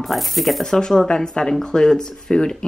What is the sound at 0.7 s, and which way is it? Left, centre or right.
Speech, left.